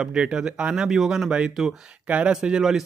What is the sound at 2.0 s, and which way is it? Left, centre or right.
Speech, right.